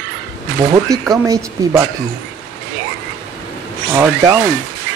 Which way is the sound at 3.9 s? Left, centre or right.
Centre.